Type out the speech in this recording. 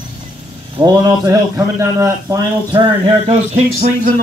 Rolling off the hill, coming down to that final turn. Here it goes. King Sling's in the